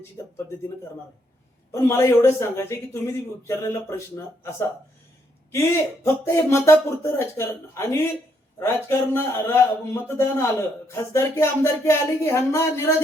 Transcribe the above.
त्या पद्धतीनं करणार आहे. पण मला एवढंच सांगायचं की तुम्ही विचारलेला प्रश्न असा की फक्त हे मतापुरतं राजकारण आणि राजकारण, मतदान आलं, खासदारकी आमदारकी आली की ह्यांना निराधार.